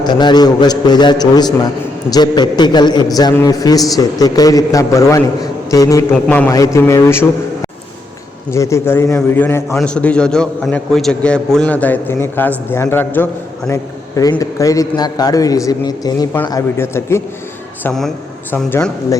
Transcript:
થનારી ઓગસ્ટ 2024માં જે પ્રેક્ટિકલ એક્ઝામની ફીસ છે તે કઈ રીતના ભરવાની તેની ટૂંકમાં માહિતી મેળવીશું, જેથી કરીને વિડીયોને અંત સુધી જોજો અને કોઈ જગ્યાએ ભૂલ ન થાય તેની ખાસ ધ્યાન રાખજો અને પ્રિન્ટ કઈ રીતના કાઢવી રિસિપ્ટની તેની પણ આ વિડીયો થકી સમજણ લઈ.